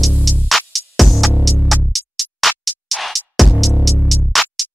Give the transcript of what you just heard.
(no speech)